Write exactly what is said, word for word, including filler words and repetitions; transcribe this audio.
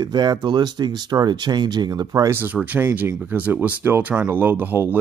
That the listings started changing and the prices were changing because it was still trying to load the whole